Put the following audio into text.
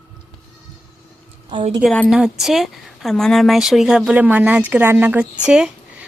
আর ওইদিকে রান্না হচ্ছে। আর মানার মায়ের শরীর খারাপ বলে মানা আজকে রান্না করছে।